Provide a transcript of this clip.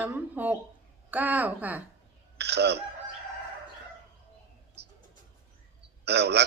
369ค่ะ ครับ อ้าวหลัก